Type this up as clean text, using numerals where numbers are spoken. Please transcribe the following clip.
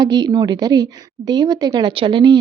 ನೋಡಿದರೆ ದೇವತೆಗಳ ಚಲನೆಯ.